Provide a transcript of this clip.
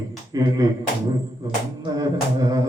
കിളി കൂട്ടുന്ന.